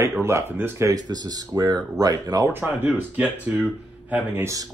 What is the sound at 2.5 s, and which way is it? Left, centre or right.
Speech, right.